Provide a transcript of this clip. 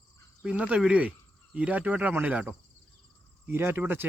അപ്പോൾ ഇന്നത്തെ വീഡിയോയെ ഈരാറ്റുപേട്ട മണ്ണിലാട്ടോ. ഈരാറ്റുപേട്ട.